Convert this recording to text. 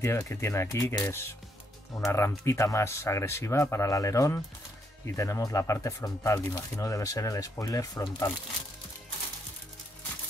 Que tiene aquí, que es una rampita más agresiva para el alerón. Y tenemos la parte frontal, que imagino debe ser el spoiler frontal.